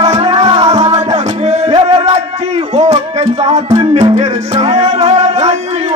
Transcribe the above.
फिर राजी हो के जाट मेहर सिंह, राजी।